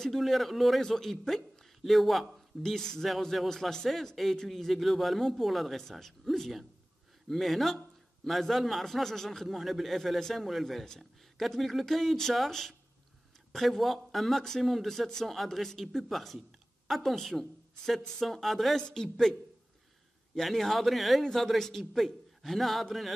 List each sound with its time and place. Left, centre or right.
0.0 s speech: centre
2.6 s a woman's voice: centre
18.8 s a woman's voice: centre
20.3 s speech: centre